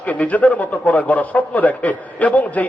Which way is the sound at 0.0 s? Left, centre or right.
Left.